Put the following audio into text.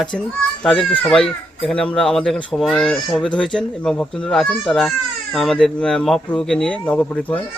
আছেন তাদেরকে সবাই এখানে আমাদের এখানে সমবেত হয়েছেন এবং ভক্তরা আছেন, তারা আমাদের মহাপ্রভুকে নিয়ে নগর পরিক্রমায়।